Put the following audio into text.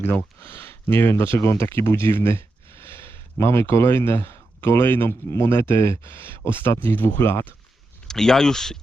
Nie wiem, dlaczego on taki był dziwny. Mamy kolejną monetę ostatnich 2 lat. Ja już.